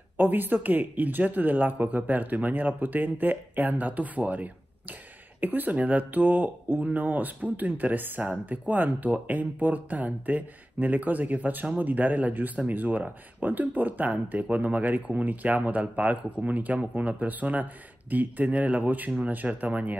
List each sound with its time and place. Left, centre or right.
0.2 s speech: right